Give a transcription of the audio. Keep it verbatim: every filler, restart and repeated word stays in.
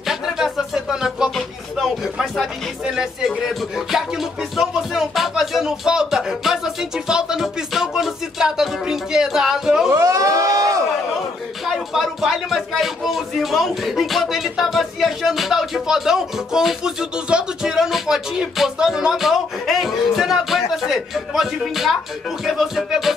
Que atravessa cê tá na Copa Pistão, mas sabe que cê não é segredo. Que aqui no Pistão você não tá fazendo falta, mas só sente falta no Pistão quando se trata do brinquedo. Ah, não? Oh! Não. Caiu para o baile, mas caiu com os irmãos. Enquanto ele tava se achando tal de fodão, com o fuzil dos outros tirando fotinho e postando na mão. Hein, cê não aguenta, cê pode vingar, porque você pegou.